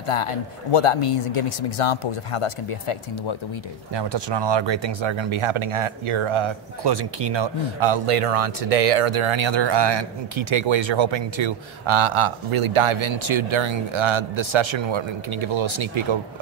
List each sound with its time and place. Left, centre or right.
0.0 s speech: left
3.9 s speech: right